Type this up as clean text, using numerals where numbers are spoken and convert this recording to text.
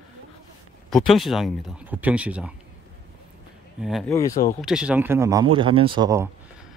부평시장입니다. 부평시장. 예, 여기서 국제시장 편은 마무리하면서.